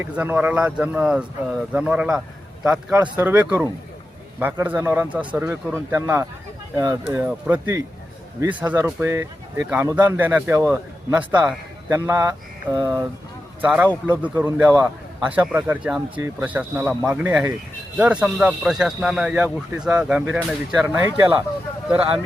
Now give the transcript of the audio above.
एक जनावराला तात्काळ सर्वे करून, भाकड जनावरांचा सर्वे करून त्यांना प्रति 20,000 रुपये एक अनुदान देण्यात यावं, नसता त्यांना चारा उपलब्ध करून द्यावा, अशा प्रकारची आमची प्रशासनाला मागणी आहे. जर समजा प्रशासनानं या गोष्टीचा गांभीर्याने विचार नाही केला तर आम्ही.